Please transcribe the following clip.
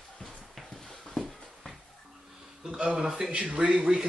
Look, Owen, I think you should really reconsider.